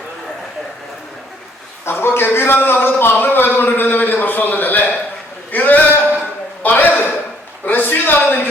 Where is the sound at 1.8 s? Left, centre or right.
Left.